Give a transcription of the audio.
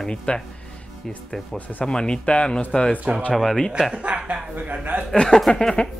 Manita. Y pues esa manita no está desconchavadita. Me ganaste.